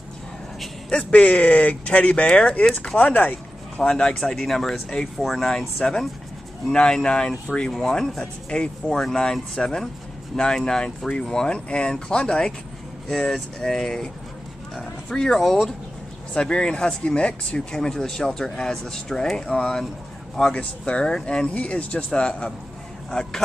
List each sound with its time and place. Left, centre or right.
1.1 s speech: left
3.0 s speech: left
3.9 s speech: left
4.2 s speech: centre
5.8 s speech: centre
8.5 s speech: centre
16.3 s speech: centre